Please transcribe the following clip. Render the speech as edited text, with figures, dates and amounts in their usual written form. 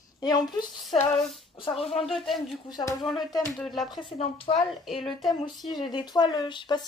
Et en plus, ça rejoint deux thèmes du coup. Ça rejoint le thème de la précédente toile et le thème aussi, j'ai des toiles, je sais pas si